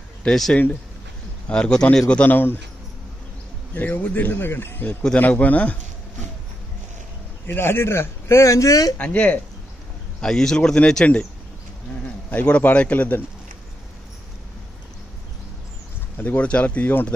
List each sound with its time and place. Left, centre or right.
0.2 s a man's voice: centre
2.3 s speech: left
3.7 s speech: left
5.0 s speech: centre
7.4 s speech: left
8.9 s a man's voice: centre
12.3 s a man's voice: centre
16.2 s speech: centre